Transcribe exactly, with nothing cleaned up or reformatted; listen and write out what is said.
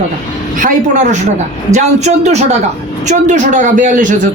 টাকা, হাই পনেরোশো টাকা, যান চোদ্দোশো টাকা, চোদ্দোশো টাকা, বিয়াল্লিশশো।